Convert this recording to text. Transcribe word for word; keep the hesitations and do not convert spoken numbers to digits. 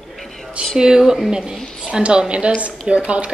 Two minutes until Amanda's York College.